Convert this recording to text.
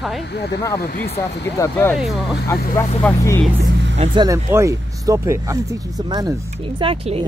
Yeah, the amount of abuse I have to give that bird. Anymore. I have to rattle my keys and tell him, oi, stop it. I have to teach you some manners. Exactly.